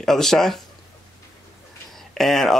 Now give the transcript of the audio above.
Other side. And